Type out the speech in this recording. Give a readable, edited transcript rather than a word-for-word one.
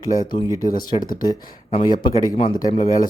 தூங்கிட்டு ரெஸ்ட் எடுத்துகிட்டு நம்ம எப்போ கிடைக்குமோ அந்த டைமில் வேலை.